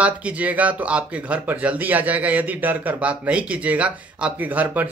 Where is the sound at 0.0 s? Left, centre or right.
Centre.